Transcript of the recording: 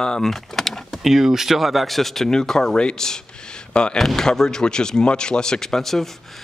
You still have access to new car rates and coverage, which is much less expensive.